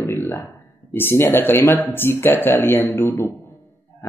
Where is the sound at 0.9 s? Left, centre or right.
Left.